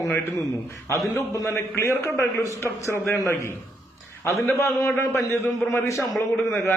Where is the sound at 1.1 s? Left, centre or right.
Left.